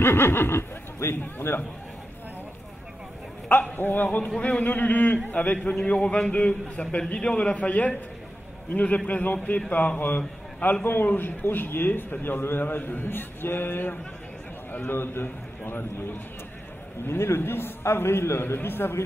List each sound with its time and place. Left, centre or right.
0.0 s speech: left
3.7 s a man's voice: left
5.7 s a man's voice: centre; by 18.9 s left